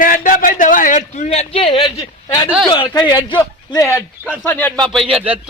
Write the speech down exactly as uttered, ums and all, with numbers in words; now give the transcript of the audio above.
હેડ ના ભાઈ, દવા હેડ, તું હેડ જે, હેડ જે, હેડ જો હરખાઈ હેડ જો, લે હેડ કરશન, હેડ માં ભાઈ, હેડ હેડ.